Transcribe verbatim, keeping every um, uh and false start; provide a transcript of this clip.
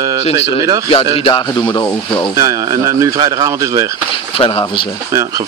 Sinds, tegen de middag? Ja, drie dagen doen we er ongeveer over. Ja, ja. En ja. Nu vrijdagavond is het weg? Vrijdagavond is weg. Ja.